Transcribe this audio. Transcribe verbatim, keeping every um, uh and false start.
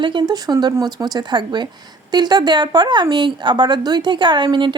কিন্তু সুন্দর মুচমুচে থাকবে। তিলটা দেওয়ার পরে আমি আবারও দুই থেকে আড়াই মিনিট।